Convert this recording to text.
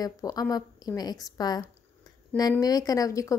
Ama ime expire. Na nimeweka na vijiko.